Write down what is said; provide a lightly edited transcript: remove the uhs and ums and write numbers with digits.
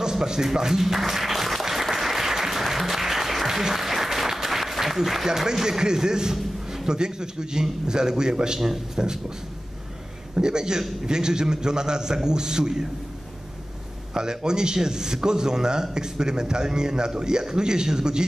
Rozpacz tej pani. Otóż jak będzie kryzys, to większość ludzi zareaguje właśnie w ten sposób. No nie będzie większość, że ona nas zagłosuje, ale oni się zgodzą eksperymentalnie na to. Jak ludzie się zgodzili